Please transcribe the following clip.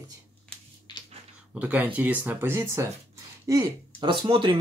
Вот такая интересная позиция. И рассмотрим.